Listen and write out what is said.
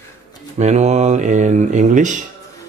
Manual in English.